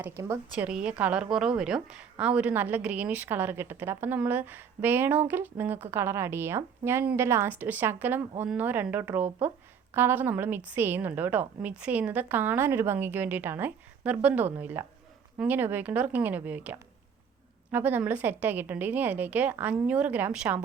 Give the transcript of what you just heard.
അരയ്ക്കുമ്പം ചെറിയ കളർ കുറവ് വരും, ആ ഒരു നല്ല ഗ്രീനിഷ് കളർ കിട്ടത്തില്ല. അപ്പം നമ്മൾ വേണമെങ്കിൽ നിങ്ങൾക്ക് കളർ ആഡ് ചെയ്യാം. ഞാൻ എന്റെ ലാസ്റ്റ് ഒരു ശകലം ഒന്നോ രണ്ടോ ഡ്രോപ്പ് കളർ നമ്മൾ മിക്സ് ചെയ്യുന്നുണ്ട് കേട്ടോ. മിക്സ് ചെയ്യുന്നത് കാണാനൊരു ഭംഗിക്ക് വേണ്ടിയിട്ടാണ്, നിർബന്ധമൊന്നുമില്ല. ഇങ്ങനെ ഉപയോഗിക്കേണ്ടവർക്ക് ഇങ്ങനെ ഉപയോഗിക്കാം. അപ്പോൾ നമ്മൾ സെറ്റാക്കിയിട്ടുണ്ട്. ഇനി അതിലേക്ക് 500 ഗ്രാം ഷാമ്പു.